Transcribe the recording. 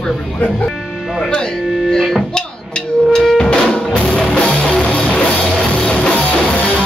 For everyone. All right. Hey, 1, 2, 3.